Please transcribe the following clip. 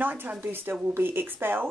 Nighttime booster will be Xpel.